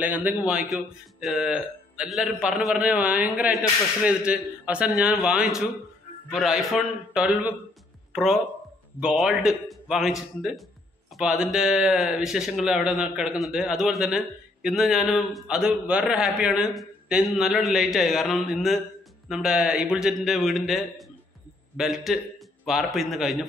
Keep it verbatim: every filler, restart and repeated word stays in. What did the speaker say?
അല്ലെങ്കിൽ എന്തെങ്കിലും വാങ്ങിക്കോ, എല്ലാവരും പറഞ്ഞ് പറഞ്ഞ് ഭയങ്കരമായിട്ട് പ്രഷർ ചെയ്തിട്ട് അവസാനം ഞാൻ വാങ്ങിച്ചു. ഇപ്പോൾ ഒരു iPhone twelve pro gold വാങ്ങിച്ചിട്ടുണ്ട്. അപ്പോൾ അതിന്റെ വിശേഷങ്ങൾ അവിടെ കിടക്കുന്നുണ്ട്. അതുപോലെ തന്നെ ഇന്ന് ഞാനും അത് വേറൊരു ഹാപ്പിയാണ്. ഞാൻ ഇന്ന് നല്ലോണം ലേറ്റായി, കാരണം ഇന്ന് നമ്മുടെ ഇബുൾ ജെറ്റിന്റെ വീടിന്റെ ബെൽറ്റ് വാർപ്പ് ഇന്ന് കഴിഞ്ഞു.